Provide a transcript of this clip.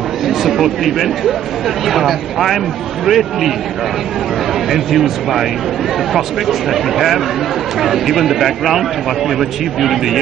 Support the event. I'm greatly enthused by the prospects that we have, given the background to what we have achieved during the year.